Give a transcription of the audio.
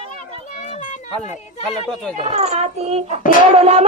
खाल्लं खाल्लं टोचवायचं. येडूला.